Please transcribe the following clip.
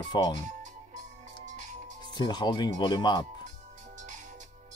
Phone. Still holding volume up.